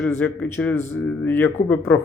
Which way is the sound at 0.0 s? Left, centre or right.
Centre.